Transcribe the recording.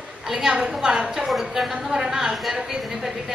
അല്ലെങ്കിൽ അവർക്ക് വളർച്ച കൊടുക്കണം എന്ന് പറയുന്ന ആൾക്കാരൊക്കെ ഇതിനെ പറ്റിയിട്ട്.